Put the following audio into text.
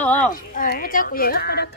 Ờ, cha của vậy.